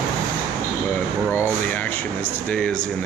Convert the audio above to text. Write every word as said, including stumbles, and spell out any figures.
But where all the action is today is in